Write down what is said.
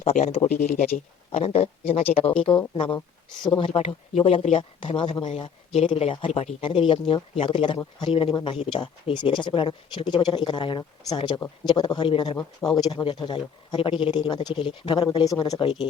पापे अनंत कोटी गेली त्याचे अनंत जन्माचे तप एक नाम सुगम हरिपाठ योग याग क्रिया धर्माधर्म माया गेले ते विलया हरिपाठी. ज्ञानदेवी यज्ञ याग क्रिया धर्म हरिविण निम नाही तुझ्या. वेदशास्त्र पुराण श्रुतीचे वचन एक नारायण सार जप जप तप हरिविण धर्म वाऊगची धर्म व्यर्थ जायो. हरिपाठी गेले ते निवांतचे केले भ्रमर गुंतले सुमन सकळी.